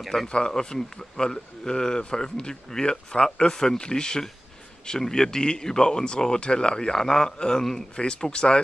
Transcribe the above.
Dann veröffentlichen wir die über unsere Hotel Ariana Facebook-Seite.